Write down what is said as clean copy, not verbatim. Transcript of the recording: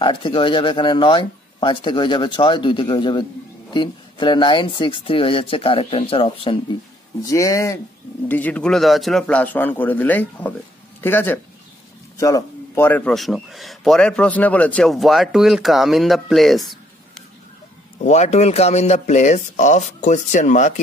8 থেকে হয়ে যাবে এখানে 9, 5 থেকে হয়ে যাবে 6, 2 থেকে হয়ে যাবে 3, তাহলে 963 হয়ে যাচ্ছে correct answer option B. যে ডিজিটগুলো দেওয়া ছিল +1 করে দিলেই হবে, ঠিক আছে? চলো পরের প্রশ্ন। পরের প্রশ্নে বলেছে, what will come in the place of question mark.